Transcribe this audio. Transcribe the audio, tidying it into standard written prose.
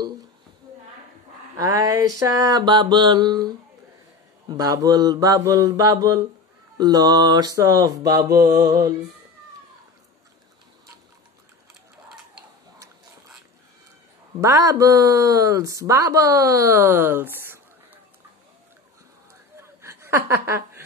Aisha bubble, bubble, bubble, bubble, lots of bubble. Bubbles, bubbles.